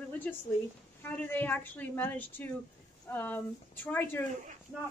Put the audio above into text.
Religiously, how do they actually manage to try to not